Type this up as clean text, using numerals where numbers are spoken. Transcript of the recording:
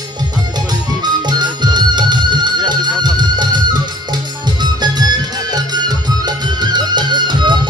(no speech)